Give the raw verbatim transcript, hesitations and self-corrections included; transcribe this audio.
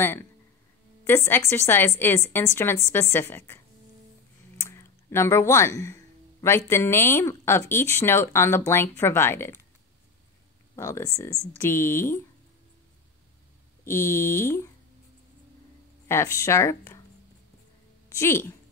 This exercise is instrument specific. Number one, write the name of each note on the blank provided. Well, this is D, E, F sharp, G.